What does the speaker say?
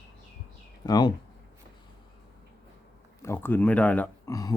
เอาคืนไม่ได้ละ